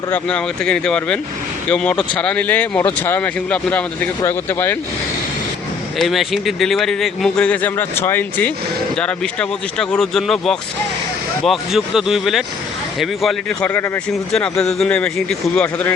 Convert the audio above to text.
আপনারা আমাদের থেকে নিতে পারবেন। কেউ মোটর ছাড়া নিলে মোটর ছাড়া মেশিনগুলো আপনারা আমাদের থেকে ক্রয় করতে পারেন। এই মেশিনটির ডেলিভারি মুখ রেখেছি আমরা 6 ইঞ্চি। যারা 20টা 25টা গরুর জন্য বক্সযুক্ত 2 প্লেট হেভি কোয়ালিটির খড়কাটা মেশিন খুঁজছেন, আপনাদের জন্য এই মেশিনটি খুবই অসাধারণ।